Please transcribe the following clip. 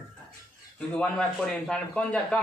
क्योंकि 1/4 इन्फाइनाइट कौन जा कम।